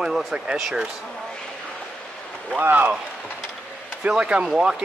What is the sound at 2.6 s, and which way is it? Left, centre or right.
Speech, right.